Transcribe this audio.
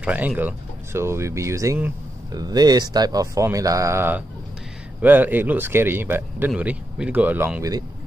Triangle. So we'll be using this type of formula. Well, it looks scary, but don't worry, we'll go along with it.